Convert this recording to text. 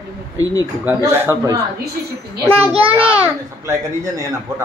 એ નહીં કહું, ગાડી સરપ્રાઈઝ. સપ્લાય કરી છે ને એના ફોટા.